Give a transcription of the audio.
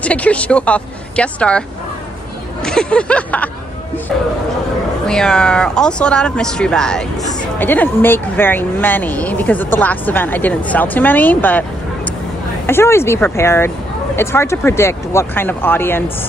Take your shoe off. Guest star. We are all sold out of mystery bags. I didn't make very many because at the last event I didn't sell too many, but I should always be prepared. It's hard to predict what kind of audience.